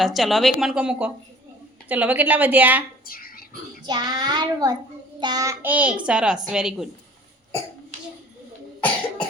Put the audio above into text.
ચલો, હવે એક મણકો મૂકો. ચલો, હવે કેટલા વધ્યા? 4 વત્તા 1. સરસ, વેરી ગુડ.